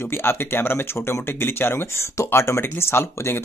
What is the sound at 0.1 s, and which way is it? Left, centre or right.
Speech, left.